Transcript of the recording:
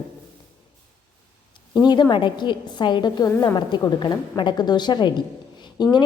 ഇനി ഇത് മടക്കി സൈഡൊക്കെ ഒന്ന് അമർത്തി കൊടുക്കണം. മടക്ക് ദോശ റെഡി. ഇങ്ങനെ.